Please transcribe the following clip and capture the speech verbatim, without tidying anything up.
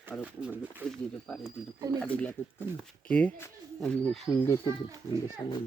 আর ওই দিকে পারে দিকে কি? আমি সুন্দর করে।